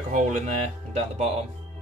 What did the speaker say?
A hole in there and down the bottom.